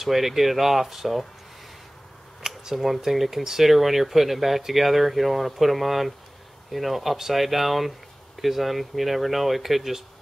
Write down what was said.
Way to get it off. So it's one thing to consider when you're putting it back together. You don't want to put them on, you know, upside down, because then you never know, it could just